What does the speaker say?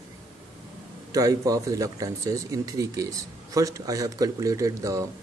Type of reluctances in three cases. First, I have calculated the